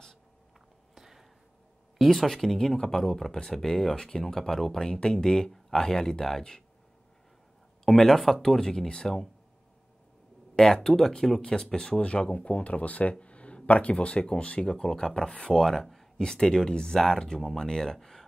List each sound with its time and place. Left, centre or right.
0.9 s a sound: centre
2.0 s speech: centre
7.8 s speech: centre
10.5 s speech: centre
15.5 s speech: centre